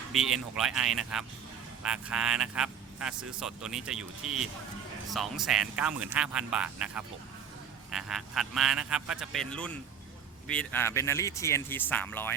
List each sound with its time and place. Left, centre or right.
0.5 s a man's voice: centre